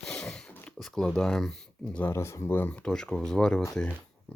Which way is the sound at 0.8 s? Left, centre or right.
Centre.